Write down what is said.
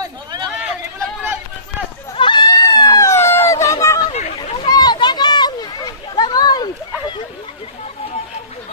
Dagan! Langoy!